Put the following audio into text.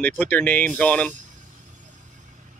They put their names on them.